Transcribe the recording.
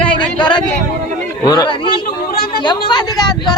దొరది. ఎవ్వది కాదు.